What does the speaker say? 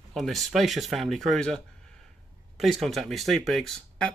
On this spacious family cruiser, please contact me, Steve Biggs, at